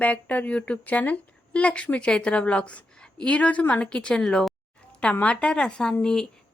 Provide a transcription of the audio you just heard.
Back to our YouTube channel Lakshmi Chaitra vlogs. ఈరోజు మన కిచెన్లో టమాటా రసాన్ని.